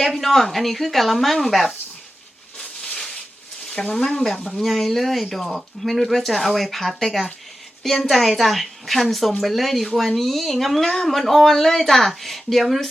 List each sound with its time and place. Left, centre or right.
0.1 s speech: centre
2.6 s a sound: centre
3.8 s speech: centre
4.6 s speech: centre